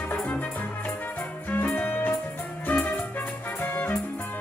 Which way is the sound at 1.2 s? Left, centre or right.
Left.